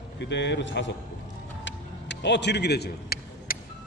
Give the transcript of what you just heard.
그대로 자석. 뒤로 기대지 마.